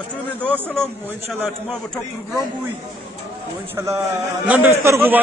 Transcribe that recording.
ټول مې دوست سلام او ان شاء الله ټومارو به ټاپ پروګرام وي او ان شاء الله. نن ډېر سترګو.